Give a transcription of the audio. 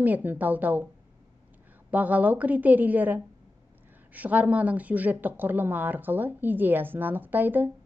Қызметін талдау. Бағалау критерийлері: шығарманың сюжеттік құрылымы арқылы идеясын анықтайды.